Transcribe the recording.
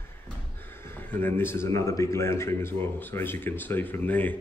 And then this is another big lounge room as well. So as you can see from there,